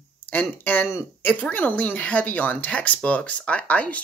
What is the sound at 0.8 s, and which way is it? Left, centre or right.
Speech, left.